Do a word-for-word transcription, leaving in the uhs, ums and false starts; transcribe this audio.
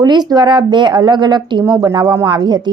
Police દ્વારા બે અલગ અલગ ટીમો બનાવવામાં આવી હતી.